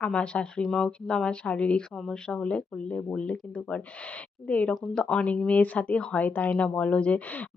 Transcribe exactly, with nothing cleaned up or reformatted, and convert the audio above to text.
আমার শাশুড়ি মাও কিন্তু আমার শারীরিক সমস্যা হলে করলে বললে কিন্তু করে। কিন্তু এরকম তো অনেক মেয়ের সাথেই হয়, তাই না বলো? যে।